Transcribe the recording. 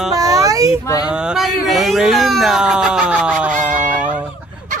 Oh, diba? My Reyna.